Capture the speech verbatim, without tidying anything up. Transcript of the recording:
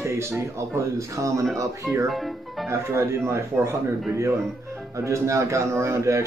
Casey. I'll put his comment up here after I did my four hundred video, and I've just now gotten around to actually